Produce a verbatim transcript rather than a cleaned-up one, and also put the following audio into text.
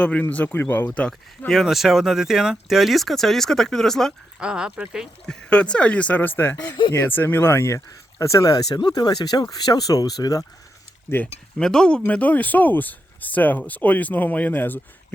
Добре, він за кульбабу, так. Є у нас ще одна дитина. Ти Аліска? Це Аліска так підросла? Ага, прикинь. Оце Аліса росте. Ні, це Міланія. А це Леся. Ну, ти, Леся, вся, вся в соусові, да? Де? Медову, медовий соус з цього, з олісного майонезу.